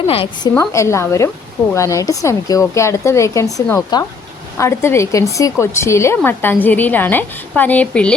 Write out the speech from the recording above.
Maximum എല്ലാവരും പോകാനായിട്ട് ശ്രമിക്കുക. ഓക്കെ, അടുത്ത വേക്കൻസി നോക്കാം. അടുത്ത വേക്കൻസി കൊച്ചിയിൽ മട്ടാഞ്ചേരിയിലാണ്. പനയപ്പിള്ളി.